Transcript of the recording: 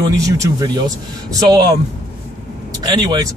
Doing these YouTube videos. So, anyways,